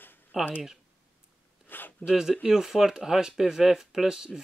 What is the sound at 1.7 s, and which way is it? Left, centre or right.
Speech, left.